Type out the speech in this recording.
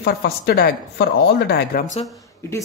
For all the diagrams, it is.